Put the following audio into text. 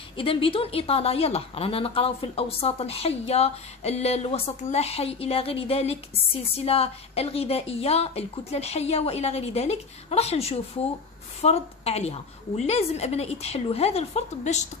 إذا بدون إطالة يلا رانا نقراو في الأوساط الحية، الوسط اللا حي إلى غير ذلك، السلسلة الغذائية، الكتلة الحية وإلى غير ذلك. راح نشوفوا فرض عليها، ولازم أبنائي تحلوا هذا الفرض باش.